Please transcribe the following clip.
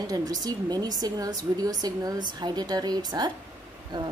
And receive many signals, video signals, high data rates are